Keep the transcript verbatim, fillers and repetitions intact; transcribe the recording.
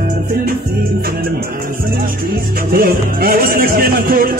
Hello. All right, what's the next game on court?